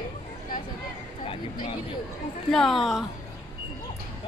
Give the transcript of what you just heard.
Lah.